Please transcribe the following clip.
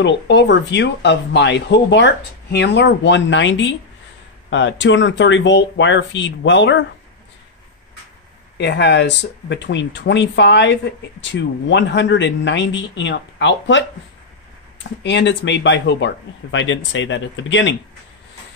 Little overview of my Hobart Handler 190 230 volt wire feed welder. It has between 25 to 190 amp output, and it's made by Hobart, if I didn't say that at the beginning.